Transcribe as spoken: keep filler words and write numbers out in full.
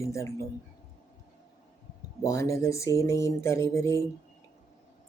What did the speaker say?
புரிந்தருளும். வானக சேனையின் தலைவரே.